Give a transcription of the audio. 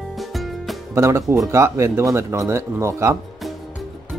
അപ്പോൾ നമ്മുടെ കൂർക്ക വെന്ത് വന്നിട്ടുണ്ടോ എന്ന് ഒന്ന് നോക്കാം.